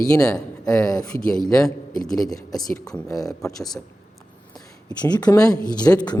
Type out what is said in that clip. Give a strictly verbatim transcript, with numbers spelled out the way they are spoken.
Yine e, fidye ile ilgilidir esir küm, e, parçası. Üçüncü küme hicret kümesi.